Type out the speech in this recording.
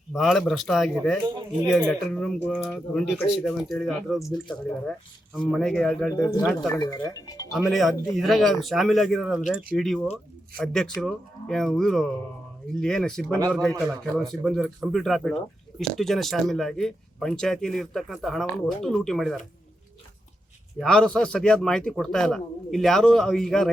ಭಾಳ ಭ್ರಷ್ಟ ಆಗಿದೆ. ಈಗ ಲೆಟರ್ ರೂಮ್ ಗುಂಡಿ ಕಟ್ಸಿದ್ದೇವೆ ಅಂತೇಳಿ ಅದ್ರ ಬಿಲ್ ತಗೊಂಡಿದ್ದಾರೆ. ನಮ್ಮ ಮನೆಗೆ ಎರಡು ಎರಡು ಗ್ರಾಂಟ್ ತಗೊಂಡಿದ್ದಾರೆ. ಆಮೇಲೆ ಅದು ಇದ್ರಾಗ ಶಾಮೀಲಾಗಿರೋದಂದರೆ PDO, ಅಧ್ಯಕ್ಷರು, ಇವರು ಇಲ್ಲಿ ಏನು ಸಿಬ್ಬಂದಿ ವರ್ಗ ಐತಲ್ಲ, ಕೆಲವೊಂದು ಸಿಬ್ಬಂದಿ ವರ್ಗ, ಕಂಪ್ಯೂಟರ್ ಆಪರೇಟರ್, ಇಷ್ಟು ಜನ ಶಾಮೀಲಾಗಿ ಪಂಚಾಯತಿಯಲ್ಲಿ ಇರ್ತಕ್ಕಂಥ ಹಣವನ್ನು ಅಷ್ಟು ಲೂಟಿ ಮಾಡಿದ್ದಾರೆ. ಯಾರು ಸಹ ಸರಿಯಾದ ಮಾಹಿತಿ ಕೊಡ್ತಾ ಇಲ್ಲ ಇಲ್ಲಿ ಯಾರು ಈಗ.